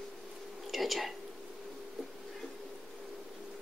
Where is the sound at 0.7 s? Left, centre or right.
Centre.